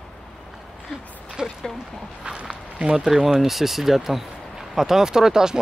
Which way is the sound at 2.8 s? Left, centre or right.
Right.